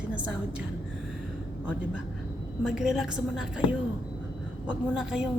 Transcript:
Sinasahod dyan. O, di ba? Mag-relax muna kayo. Huwag muna kayong